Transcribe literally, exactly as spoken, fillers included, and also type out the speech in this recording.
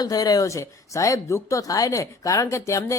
થઈ રહ્યો છે. સાહેબ, દુઃખ તો થાય ને, કારણ કે તેમને.